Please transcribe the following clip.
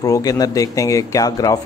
Pro के अंदर देखते हैं कि क्या ग्राफिक।